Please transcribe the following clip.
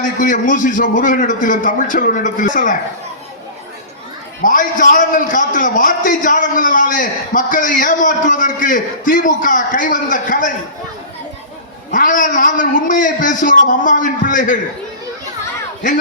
மரியாதைக்குரிய மூசிச முருகனிடத்திலும் தமிழ்ச்செல்வனிடத்திலும் சில வாய் ஜாலங்கள் காத்துல வார்த்தை ஜாலங்களாலே மக்களை ஏமாற்றுவதற்கு திமுக கைவந்த கலை. ஆனால் நாங்கள் உண்மையை பேசுகிறோம். அம்மாவின் பிள்ளைகள்.